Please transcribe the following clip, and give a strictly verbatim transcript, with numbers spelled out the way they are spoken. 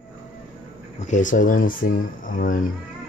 Okay, so I learned this thing on.